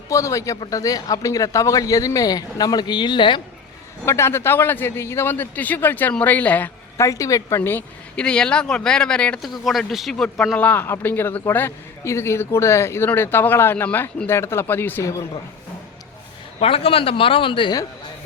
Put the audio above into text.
எப்போது வைக்கப்பட்டது அப்படிங்கிற தகவல் எதுவுமே நம்மளுக்கு இல்லை. பட் அந்த தகவலை சேர்த்து இதை வந்து டிஷ்யூ கல்ச்சர் முறையில் கல்டிவேட் பண்ணி இதை எல்லாம் வேறு வேறு இடத்துக்கு கூட டிஸ்ட்ரிபியூட் பண்ணலாம் அப்படிங்கிறது கூட இது கூட இதனுடைய தகவலாக நம்ம இந்த இடத்துல பதிவு செய்ய விரும்புகிறோம். வழக்கமாக அந்த மரம் வந்து